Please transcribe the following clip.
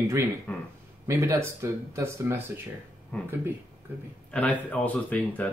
Dreaming. Maybe that's the message here. Could be. Could be. And I also think that.